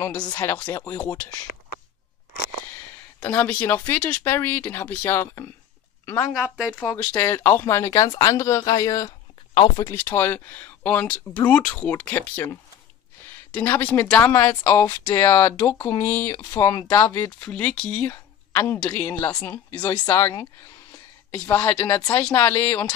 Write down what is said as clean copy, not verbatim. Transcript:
Und es ist halt auch sehr erotisch. Dann habe ich hier noch Fetischberry, den habe ich ja im Manga-Update vorgestellt. Auch mal eine ganz andere Reihe, auch wirklich toll. Und Blutrotkäppchen. Den habe ich mir damals auf der Dokomi vom David Füleki andrehen lassen, wie soll ich sagen. Ich war halt in der Zeichnerallee und